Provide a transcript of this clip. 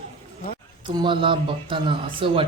तुम्हाला बघताना असं वाट.